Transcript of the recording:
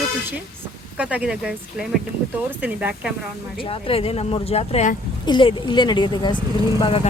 ಖುಷಿ ಸಖತ್ತಾಗಿದೆ guys climate. ನಿಮ್ಗೆ ತೋರಿಸ್ತೀನಿ, back camera on ಮಾಡಿ. ಜಾತ್ರೆ ಇದೆ, ನಮ್ಮೂರ ಜಾತ್ರೆ ಇಲ್ಲೇ ಇದೆ, ಇಲ್ಲೇ ನಡೆಯುತ್ತೆ ಗೈಸ್. ಇದ್ರ ಹಿಂಭಾಗ.